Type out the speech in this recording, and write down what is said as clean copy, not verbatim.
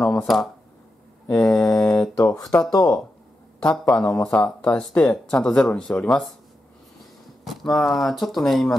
の重さ、蓋とタッパーの重さ足してちゃんとゼロにしております。まあちょっとね、今。